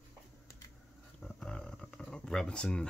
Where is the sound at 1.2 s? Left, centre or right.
Centre.